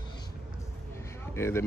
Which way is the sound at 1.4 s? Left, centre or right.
Centre.